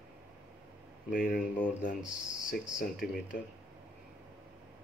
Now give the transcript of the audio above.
measuring more than 6 cm.